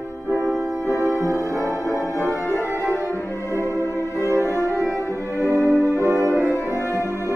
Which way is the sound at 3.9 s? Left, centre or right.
Left.